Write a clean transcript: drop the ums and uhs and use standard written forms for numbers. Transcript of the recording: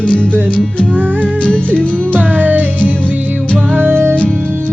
เป็นแผล ที่ไม่มีวัน